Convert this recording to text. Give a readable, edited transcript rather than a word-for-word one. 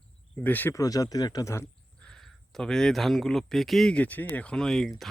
দেশি প্রজাতির একটা ধান। তবে এই ধানগুলো পেকেই গেছে, এখনও এই।